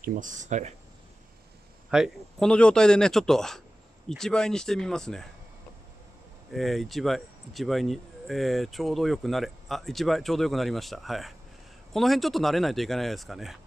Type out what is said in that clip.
きます。はい。はい。この状態でね、ちょっと1倍にしてみますね。1倍、1倍に、ちょうどよくなれ。あ、1倍、ちょうどよくなりました。はい。この辺ちょっと慣れないといけないですかね。